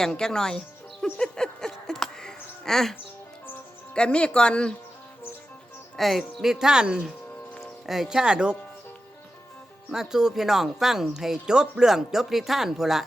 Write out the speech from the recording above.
งจักหน่อย อ่ะ ก็มีก่อน นิทาน ชาดก มาสู่พี่น้องฟังให้จบเรื่องจบนิทานพู้นละ